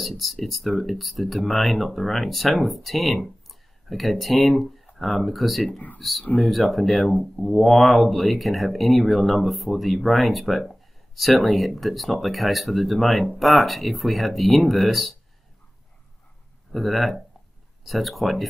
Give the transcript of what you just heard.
It's the domain, not the range. Same with 10. Okay, 10, because it moves up and down wildly, can have any real number for the range, but certainly that's not the case for the domain. But if we have the inverse, look at that. So that's quite different.